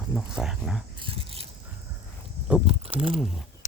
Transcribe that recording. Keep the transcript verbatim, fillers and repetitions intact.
นกแสกนะ อุ๊บนี่